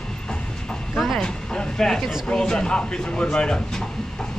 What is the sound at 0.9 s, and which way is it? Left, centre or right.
Mechanisms, centre.